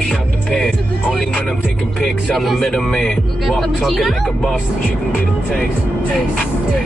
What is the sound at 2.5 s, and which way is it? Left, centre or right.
Speech, centre.